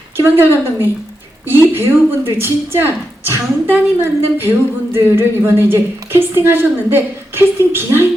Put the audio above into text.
김한결 감독님, 이 배우분들 진짜 장단이 맞는 배우분들을 이번에 이제 캐스팅하셨는데 캐스팅 비하인드.